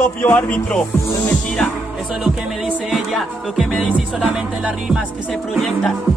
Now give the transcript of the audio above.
Propio árbitro. No es mentira, eso es lo que me dice ella, lo que me dice y solamente las rimas que se proyectan.